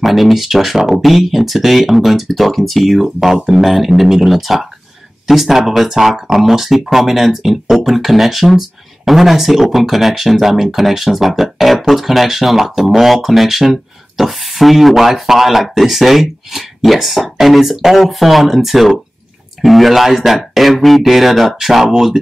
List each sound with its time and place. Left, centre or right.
0.0 s speech: centre